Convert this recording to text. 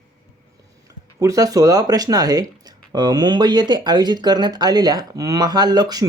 पुढचा 16वा प्रश्न आहे, मुंबई येथे आयोजित करण्यात आलेल्या महालक्ष्मी.